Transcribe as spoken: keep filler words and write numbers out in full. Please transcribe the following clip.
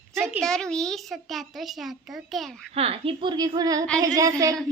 सत्तर वीस सत्याहत्तर शहात्तर तेरा. हा, ही पोरगी कोणाला पाहिजे असेल.